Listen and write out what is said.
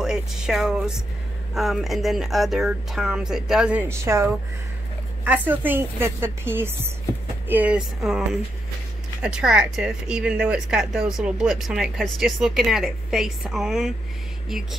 It shows, and then other times it doesn't show. I still think that the piece is attractive, even though it's got those little blips on it, because just looking at it face on, you